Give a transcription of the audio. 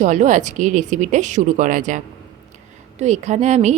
চলো আজকে রেসিপিটা শুরু করা যাক। তো এখানে আমি